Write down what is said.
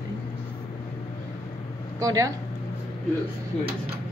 Going down? Yes, please.